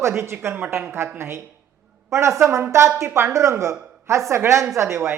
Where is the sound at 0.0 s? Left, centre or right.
Right.